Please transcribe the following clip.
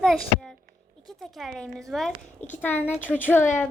Arkadaşlar, iki tekerleğimiz var. İki tane çocuğa.